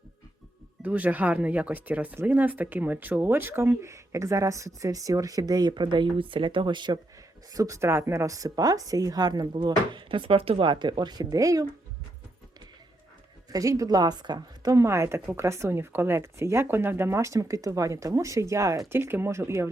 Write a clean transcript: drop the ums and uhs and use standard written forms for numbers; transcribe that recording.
Дуже гарної якості рослина з таким от чулочком, як зараз це всі орхідеї продаються, для того, щоб субстрат не розсипався і гарно було транспортувати орхідею. Скажіть, будь ласка, хто має таку красуню в колекції, як вона в домашньому квітуванні? Тому що я тільки можу уявляти.